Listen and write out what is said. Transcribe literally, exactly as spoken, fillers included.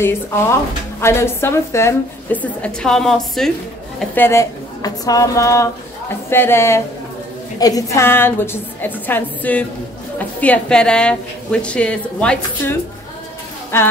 These are. I know some of them. This is Atama soup, Efere Atama, Efere Editan, which is Editan soup, Afia Fere, which is white soup.